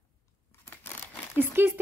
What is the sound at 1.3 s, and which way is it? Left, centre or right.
Speech, right.